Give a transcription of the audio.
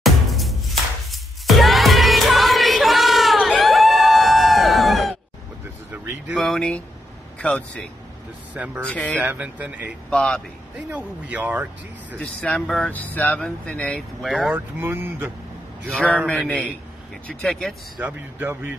But this is a redo. Booney, Coetzee. December 7th and 8th. Bobby. They know who we are. Jesus. December 7th and 8th. Where? Dortmund, Germany. Get your tickets. www.